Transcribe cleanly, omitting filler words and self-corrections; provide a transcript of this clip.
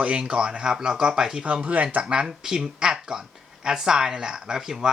เองก่อนนะครับ แล้วก็ไปที่เพิ่มเพื่อน จากนั้นพิมพ์ at ก่อน at sign นี่แหละ แล้วก็พิมพ์ว่า